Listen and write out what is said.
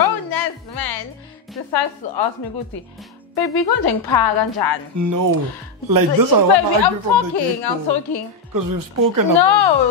Grown ass man decides to ask me ukuthi, "Baby, konje ngiphaka kanjani?" No, like this I Baby, I'm talking. Because we've spoken No, about.